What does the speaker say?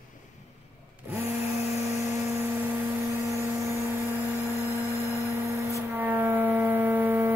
(no speech)